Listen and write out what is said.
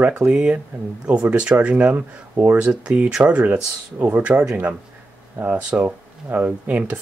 Directly and over discharging them, or is it the charger that's overcharging them? So I aim to